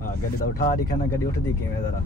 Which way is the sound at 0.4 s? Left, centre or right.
Left.